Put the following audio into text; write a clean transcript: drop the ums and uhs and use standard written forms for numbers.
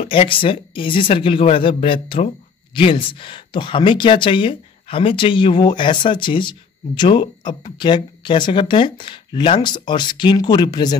X है, इसी circle के बारे में breath through gills. तो हमें क्या चाहिए, हमें चाहिए वो ऐसा चीज़ जो अब क्या कैसे करते हैं, लंग्स और स्किन को रिप्रेजेंट।